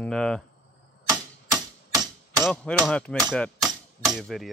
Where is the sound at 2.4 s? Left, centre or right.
Centre.